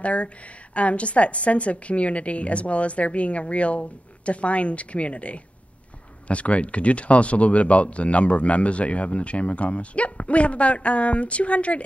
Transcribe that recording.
Just that sense of community, as well as there being a real defined community. That's great. Could you tell us a little bit about the number of members that you have in the Chamber of Commerce? Yep, we have about 200.